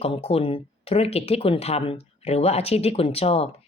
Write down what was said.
ของคุณ ธุรกิจที่คุณทำหรือว่าอาชีพที่คุณชอบ